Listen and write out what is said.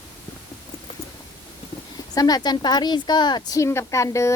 สำหรับจันปารีสก็ชินกับการเดิ